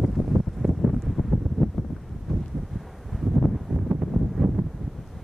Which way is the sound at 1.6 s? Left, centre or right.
Centre.